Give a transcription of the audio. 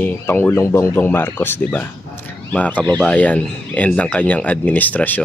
Pangulong Bongbong Marcos, 'di ba? Mga kababayan, and ng kanyang administrasyon.